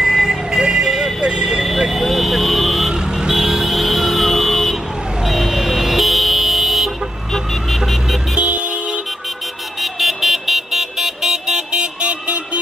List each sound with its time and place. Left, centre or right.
0.0 s vehicle: centre
1.6 s vehicle: centre
2.9 s vehicle: centre
8.4 s vehicle: right
9.8 s vehicle: centre
11.7 s vehicle: right